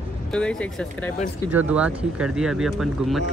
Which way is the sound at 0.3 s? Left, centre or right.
Centre.